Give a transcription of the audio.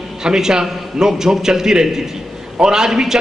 हमेशा नोक झोंक चलती रहती थी और आज भी चल।